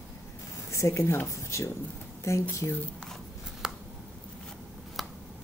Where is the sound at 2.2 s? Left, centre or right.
Left.